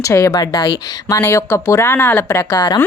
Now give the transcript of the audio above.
చేయబడ్డాయి. మన యొక్క పురాణాల ప్రకారం.